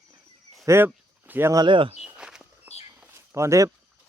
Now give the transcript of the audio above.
เทพเสียงกันเร็ว พรเทพ